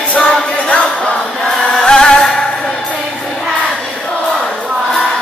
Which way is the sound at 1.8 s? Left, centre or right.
Centre.